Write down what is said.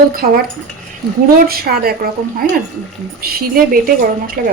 খাওয়ার গুঁড়োর স্বাদ একরকম হয়, আর শিলে বেটে গরম মশলা।